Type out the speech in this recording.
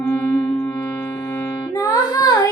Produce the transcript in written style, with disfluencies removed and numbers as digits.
না।